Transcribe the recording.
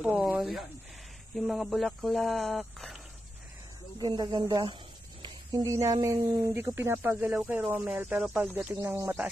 Paul, yung mga bulaklak. Ganda-ganda. Hindi ko pinapagalaw kay Romel, pero pagdating ng mataas